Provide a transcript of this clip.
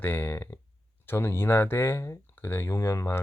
저는 인하대, 그다음 용현마을.